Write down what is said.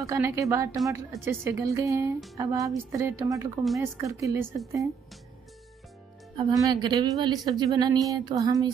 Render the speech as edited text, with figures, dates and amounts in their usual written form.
पकाने के बाद टमाटर अच्छे से गल गए हैं। अब आप इस तरह टमाटर को मैश करके ले सकते हैं। अब हमें ग्रेवी वाली सब्जी बनानी है तो हम।